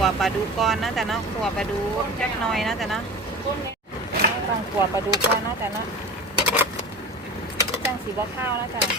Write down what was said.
วปลาดุกก่อนนะจ๊ะเนาะขัวปลาดุกจักหน่อยนะจ๊ะเนาะ ต้องขัวปลาดุกก่อนนะจ๊ะเนาะ จังสีบ่ข้าวนะจ๊ะ